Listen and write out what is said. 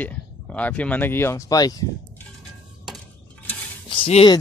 RP my nigga Young Spike. Shit.